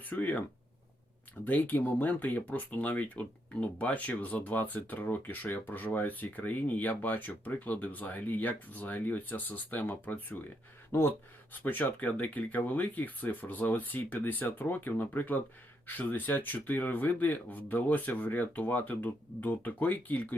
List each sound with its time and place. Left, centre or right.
0.0 s speech: left
1.5 s speech: left